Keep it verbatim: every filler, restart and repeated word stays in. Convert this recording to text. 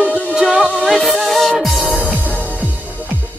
Çılgınca.